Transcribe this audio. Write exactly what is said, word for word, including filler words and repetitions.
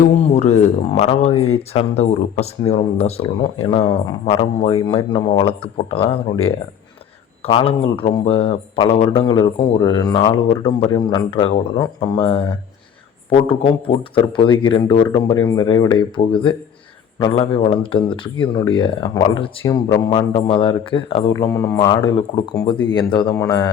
இதுவும் ஒரு மர வகையை சார்ந்த ஒரு பசுந்தீவனம் தான் சொல்லணும். ஏன்னா மரம் வகை மாதிரி நம்ம வளர்த்து போட்டால் தான் அதனுடைய காலங்கள் ரொம்ப பல வருடங்கள் இருக்கும். ஒரு நாலு வருடம் வரையும் நன்றாக வளரும். நம்ம போட்டிருக்கோம், போட்டு தற்போதைக்கு ரெண்டு வருடம் வரையும் நிறைவடைய போகுது. நல்லாவே வளர்ந்துட்டு வந்துட்டுருக்கு. இதனுடைய வளர்ச்சியும் பிரம்மாண்டமாக தான் இருக்குது. அதுவும் இல்லாமல் நம்ம ஆடுகளுக்கு கொடுக்கும்போது எந்த விதமான.